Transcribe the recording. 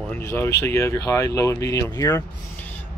Ones. Obviously you have your high, low, and medium here.